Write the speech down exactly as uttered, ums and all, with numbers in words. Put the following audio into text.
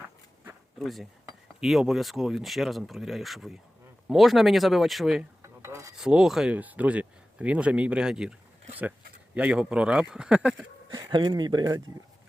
Друзі, і обов'язково він ще раз он провіряє шви. Можна мені забивати шви? Ну да. Слухаюсь, друзі, він уже мій бригадір. Все. Я його прораб, а він мій бригадір.